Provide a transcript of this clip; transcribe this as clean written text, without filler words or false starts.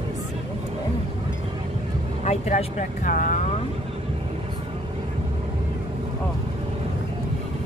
Assim, tá vendo? Aí traz pra cá. Ó.